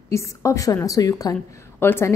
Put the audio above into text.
It's optional, so you can alternate.